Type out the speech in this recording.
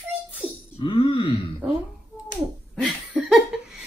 Pretty. Mmm. Oh.